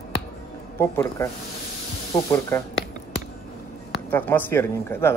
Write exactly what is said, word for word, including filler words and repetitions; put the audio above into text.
Пупырка. Пупырка. Как-то атмосферненько. Да.